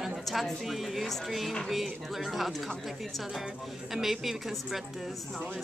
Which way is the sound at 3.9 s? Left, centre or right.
Centre.